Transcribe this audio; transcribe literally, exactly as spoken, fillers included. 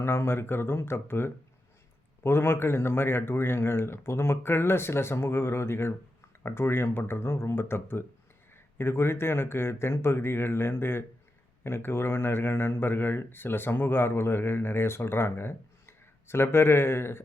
பண்ணாமல் இருக்கிறதும் தப்பு. பொதுமக்கள் இந்த மாதிரி அட்டூழியங்கள், பொதுமக்களில் சில சமூக விரோதிகள் அட்டூழியம் பண்ணுறதும் ரொம்ப தப்பு. இது குறித்து எனக்கு தென்பகுதிகள்லேருந்து எனக்கு உறவினர்கள், நண்பர்கள், சில சமூக ஆர்வலர்கள் நிறைய சொல்கிறாங்க. சில பேர்.